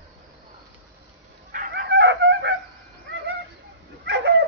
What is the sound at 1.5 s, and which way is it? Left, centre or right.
Chicken, right.